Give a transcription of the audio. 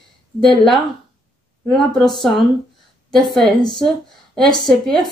Della Labrosan Defense SPF.